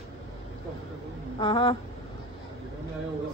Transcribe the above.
Aha.